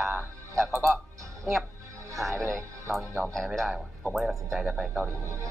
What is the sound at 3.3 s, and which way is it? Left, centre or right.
Speech, centre.